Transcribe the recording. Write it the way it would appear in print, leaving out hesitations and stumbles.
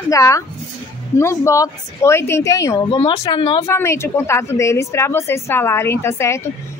No box 81. Vou mostrar novamente o contato deles para vocês falarem, tá certo?